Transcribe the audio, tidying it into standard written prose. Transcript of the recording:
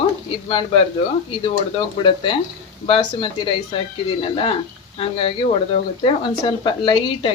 ಇದು ಮಾಡಬಾರ್ದು, ಇದು ಒಡೆದೋಗ್ಬಿಡುತ್ತೆ. ಬಾಸುಮತಿ ರೈಸ್ ಹಾಕಿದ್ದೀನಲ್ಲ, ಹಾಗಾಗಿ ಒಡೆದೋಗುತ್ತೆ. ಒಂದು ಸ್ವಲ್ಪ ಲೈಟಾಗಿ.